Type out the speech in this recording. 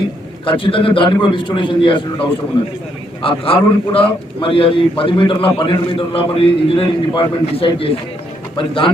ఖచ్చితంగా దాన్ని కూడా రిస్టోరేషన్ చేయాల్సిన అవసరం ఉన్నది. ఆ కాలువను కూడా మరి అది 10 మీటర్ల 12 మీటర్ల మరి engineering department decide చేసి మరి దాన్ని.